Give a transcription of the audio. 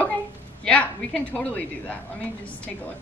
Okay. Yeah, we can totally do that. Let me just take a look.